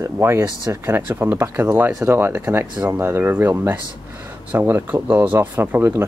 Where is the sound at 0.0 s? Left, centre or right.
Right.